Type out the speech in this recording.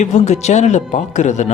இவங்க சேனலை பார்க்கறதுனால.